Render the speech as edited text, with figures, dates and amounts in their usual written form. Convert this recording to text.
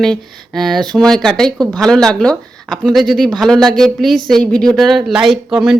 সময় কাটাই, খুব ভালো লাগলো। আপনাদের যদি ভালো লাগে প্লিজ এই ভিডিওটা লাইক, কমেন্ট।